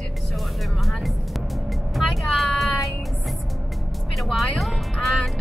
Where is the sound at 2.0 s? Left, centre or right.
Centre.